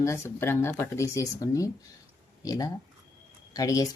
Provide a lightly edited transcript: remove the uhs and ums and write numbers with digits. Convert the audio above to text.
శుభ్రంగా పట్టు తీసేసుకుని ఇలా కడిగేసి.